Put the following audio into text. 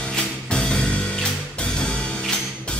(no speech)